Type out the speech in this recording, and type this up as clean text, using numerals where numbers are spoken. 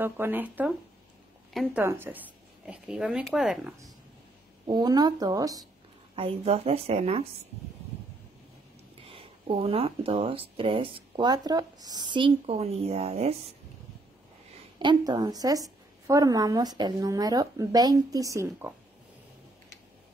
Con esto, entonces, escribo en mis cuadernos. 1, 2, hay dos decenas. 1, 2, 3, 4, 5 unidades. Entonces, formamos el número 25.